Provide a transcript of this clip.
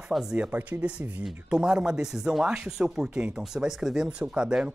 Fazer a partir desse vídeo, tomar uma decisão, ache o seu porquê. Então você vai escrever no seu caderno.